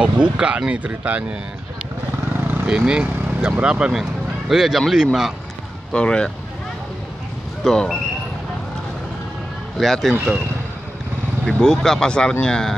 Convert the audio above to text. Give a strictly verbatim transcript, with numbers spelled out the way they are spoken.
Mau buka nih ceritanya. Ini jam berapa nih? Oh iya, jam lima sore. Tuh. Liatin tuh. Dibuka pasarnya.